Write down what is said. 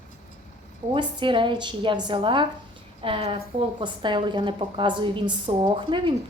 Ось ці речі я взяла. Пол Костело я не показую, він сохне, він